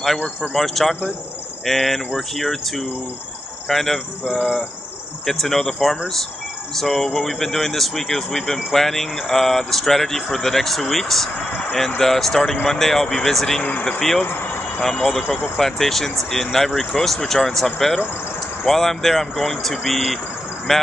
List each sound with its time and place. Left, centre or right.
0.6 s speech: centre
4.2 s a sound: centre
5.2 s speech: centre
13.6 s speech: left
13.9 s speech: centre
14.2 s speech: left
14.8 s speech: centre
15.2 s a sound: centre
15.5 s speech: centre